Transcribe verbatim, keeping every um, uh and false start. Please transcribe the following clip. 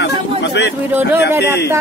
Mas Wid, Widodo udah daftar.